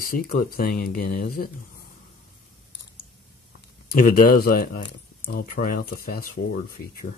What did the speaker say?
C-clip thing again, is it? If it does, I'll try out the fast forward feature.